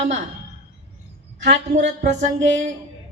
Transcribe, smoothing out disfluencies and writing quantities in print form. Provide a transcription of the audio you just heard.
ખાતમુહૂર્ત પ્રસંગે.